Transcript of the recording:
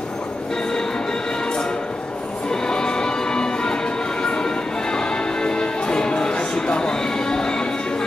这也没有太去到。